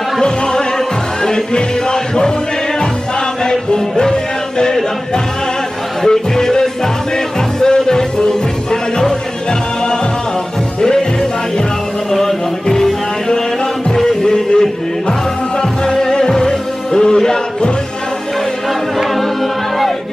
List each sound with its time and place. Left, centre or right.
0.2 s music: left
3.4 s music: left
6.0 s music: left
12.1 s music: centre